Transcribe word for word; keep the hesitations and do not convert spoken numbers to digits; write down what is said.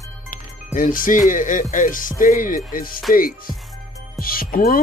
And see, it, it, it stated, it states, screw.